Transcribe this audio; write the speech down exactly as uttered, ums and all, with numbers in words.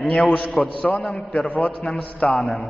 Nieuszkodzonym pierwotnym stanem.